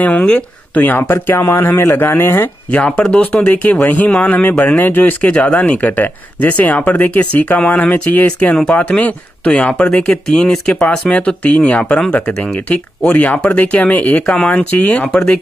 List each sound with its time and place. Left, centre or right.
0.0 s speech: centre
0.7 s speech: left
3.1 s speech: centre
5.3 s speech: centre
14.2 s speech: centre
14.5 s speech: left